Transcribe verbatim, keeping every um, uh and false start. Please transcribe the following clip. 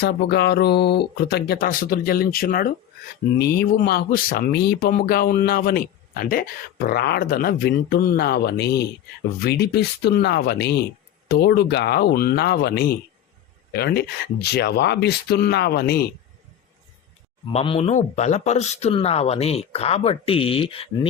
ఆసాపు గారు కృతజ్ఞతాస్తుతులు చెల్లించున్నాడు? నీవు మాకు సమీపముగా ఉన్నావని, అంటే ప్రార్థన వింటున్నావని, విడిపిస్తున్నావని, తోడుగా ఉన్నావని, ఏమండి, జవాబిస్తున్నావని, మమ్మును బలపరుస్తున్నావని. కాబట్టి.